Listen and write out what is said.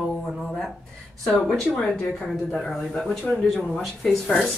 And all that. So what you want to do, I kind of did that early, but what you want to do is you want to wash your face first.